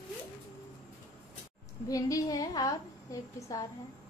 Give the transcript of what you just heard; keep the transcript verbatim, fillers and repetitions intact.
भिंडी है और एक पिसार है।